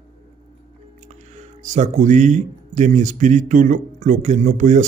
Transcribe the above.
Sacudí de mi espíritu lo que no podía.